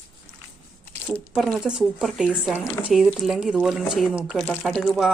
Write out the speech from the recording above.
Super എന്ന് വെച്ചാൽ super ടേസ്റ്റാണ്. ചെയ്തിട്ടില്ലെങ്കിൽ ഇതുപോലെ ഒന്ന് ചെയ്ത് നോക്കുക കേട്ടോ. കടുക്.